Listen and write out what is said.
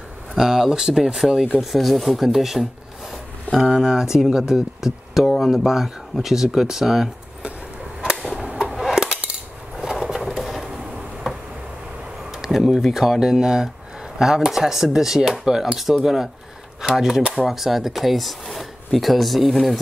It looks to be in fairly good physical condition, and it's even got the door on the back, which is a good sign. That movie card in there. I haven't tested this yet, but I'm still gonna hydrogen peroxide the case, because even if